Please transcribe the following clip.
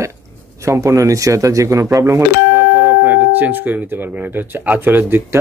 সম্পূর্ণ নিশ্চয়তা, যে কোনো প্রবলেম হলে আপনারা এটা চেঞ্জ করে নিতে পারবেন। এটা হচ্ছে আঁচলের দিকটা।